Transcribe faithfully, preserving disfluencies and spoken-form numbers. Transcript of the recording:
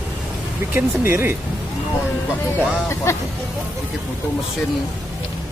Bikin sendiri? Oh, enggak apa-apa. Iki butuh mesin.